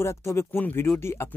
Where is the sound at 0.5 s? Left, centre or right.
Left.